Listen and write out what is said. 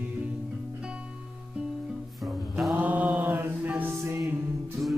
From darkness into